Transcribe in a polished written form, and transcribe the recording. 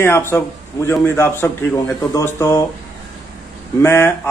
आप सब, मुझे उम्मीद आप सब ठीक होंगे। तो दोस्तों, मैं